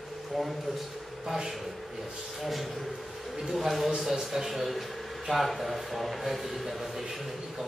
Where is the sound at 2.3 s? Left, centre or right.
Centre.